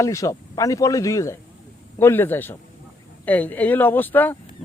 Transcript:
সব পানি পড়লেই ধুয়ে যায়, গললে যায় সব। এই হলো অবস্থা।